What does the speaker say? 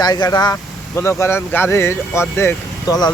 জায়গাটা মনে করেন গাড়ির অর্ধেক তলা।